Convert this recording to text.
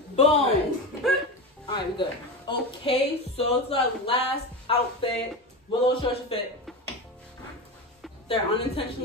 Boom. All right, we good. Okay, so it's our last outfit. Willow, show us your fit. They're unintentionally.